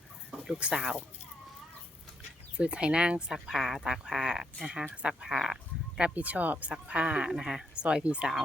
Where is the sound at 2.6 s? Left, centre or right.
Centre.